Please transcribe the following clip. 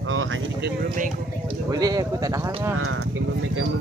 Oh, hanya cameraman aku. Boleh, aku tak ada hang lah. Ha, cameraman.